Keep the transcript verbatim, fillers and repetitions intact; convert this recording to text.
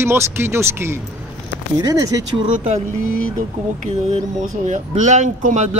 Mosquiñuski. Miren ese churro tan lindo, cómo quedó de hermoso, vea. Blanco más blanco.